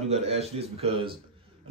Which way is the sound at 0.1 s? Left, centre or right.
Right.